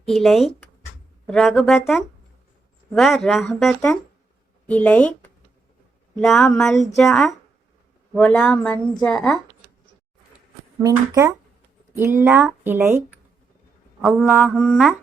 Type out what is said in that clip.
இலைக் ரகுபதன் வ ரஹ்பதன் இலைக் லா மல்ஜஅ வலா மன்ஜஅ மின்க இல்லா இலைக். அல்லாஹும்ம.